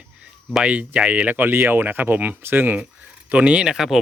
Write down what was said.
ใบใหญ่และก็เรียวนะครับผมซึ่งตัวนี้นะครับผม